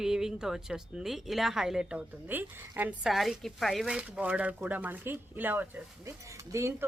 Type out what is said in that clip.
వీవింగ్తో వచ్చేస్తుంది, ఇలా హైలైట్ అవుతుంది. అండ్ శారీకి పై వైపు బార్డర్ కూడా మనకి ఇలా వచ్చేస్తుంది. దీంతో.